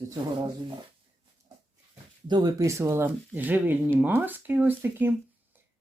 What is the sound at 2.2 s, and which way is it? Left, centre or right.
Speech, right.